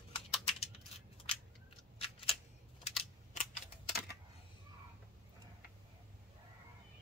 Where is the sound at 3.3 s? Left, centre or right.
Left.